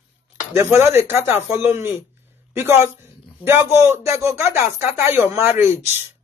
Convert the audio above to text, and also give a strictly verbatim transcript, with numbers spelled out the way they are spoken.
They for no dey count and follow me because they go they go gather scatter your marriage.